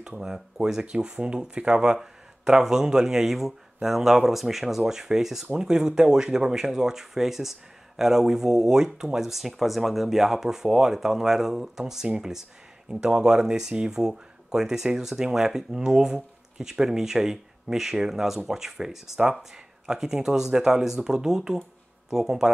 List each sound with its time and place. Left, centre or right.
0.0 s speech: centre